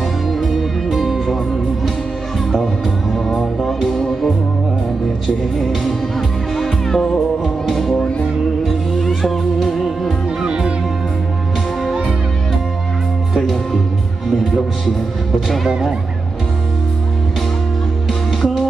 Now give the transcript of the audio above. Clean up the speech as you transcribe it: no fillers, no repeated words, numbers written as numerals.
Rong tao có lo ua nia chế ô nâng sông cái ya cụ mình long xia của cha ba na.